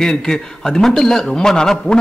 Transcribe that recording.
இருக்கு. அது மட்டும் இல்ல, ரொம்ப நாளா பூனை.